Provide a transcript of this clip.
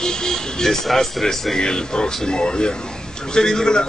desastres en el próximo gobierno.